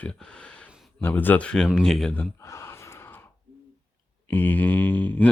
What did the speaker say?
Nawet załatwiłem nie jeden. I